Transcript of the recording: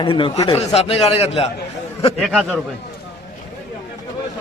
कुठे? 7 नाही गाड्या घेतल्या. 1000 रुपये.